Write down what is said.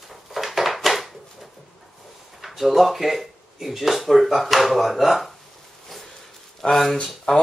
To lock it, you just put it back over like that. And I